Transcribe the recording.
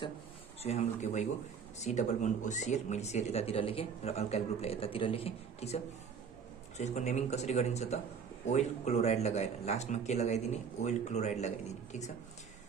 सो यो हाम्रो के भइगयो? C double bond OCl। मैले सिएल यतातिर लेखेँ र अल्काइल ग्रुपलाई यतातिर लेखेँ, ठिक छ। सो यसको नेमिङ कसरी गरिन्छ त? ओइल क्लोराइड लगाएर लास्टमा के लगाइदिने? ओइल क्लोराइड लगाइदिने, ठिक छ।